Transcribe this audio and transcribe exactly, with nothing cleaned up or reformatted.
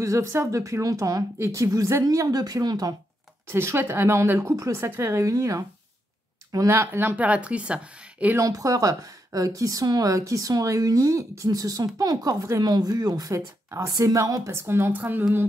Vous observe depuis longtemps, hein, et qui vous admire depuis longtemps. C'est chouette. Ah ben, on a le couple sacré réuni, là. On a l'impératrice et l'empereur euh, qui sont, euh, qui sont réunis, qui ne se sont pas encore vraiment vus, en fait. Alors, c'est marrant parce qu'on est en train de me montrer.